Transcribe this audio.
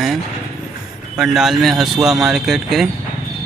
पंडाल में हसुआ मार्केट के।